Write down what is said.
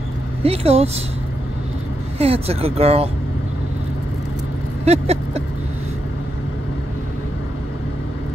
Here goes. Yeah, it's a good girl.